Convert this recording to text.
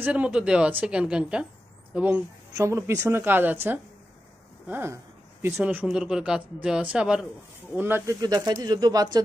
এর মতো দেওয়া আছে ক্যানক্যানটা, এবং সম্পূর্ণ পিছনে কাজ আছে। হ্যাঁ, পিছনে সুন্দর করে কাজ দেওয়া আছে। আবার ওড়নাটা একটু দেখাই দিই, যদিও বাচ্চা।